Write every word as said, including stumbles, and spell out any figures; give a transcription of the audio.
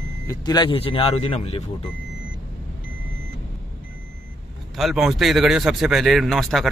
इतनी खींचनी आरू दिन हमने फोटो। थल पहुंचते ही दगड़ियों सबसे पहले नाश्ता कर।